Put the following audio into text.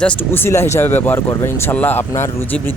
Just উসিলা হিসাবে ব্যবহার করবেন, ইনশাল্লাহ আপনার রুজি।